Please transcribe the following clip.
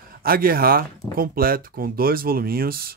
Ageha, completo, com dois voluminhos.